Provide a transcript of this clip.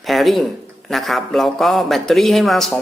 Pairing นะครับแล้วก็แบตเตอรี่ให้มา